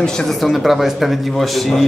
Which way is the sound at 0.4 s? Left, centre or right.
Centre.